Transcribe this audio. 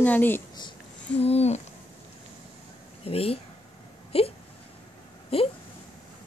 哪里？嗯，baby，诶，诶。